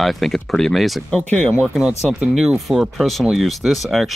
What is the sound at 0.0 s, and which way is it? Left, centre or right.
Speech, centre.